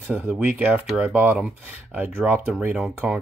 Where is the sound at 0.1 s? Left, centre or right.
Right.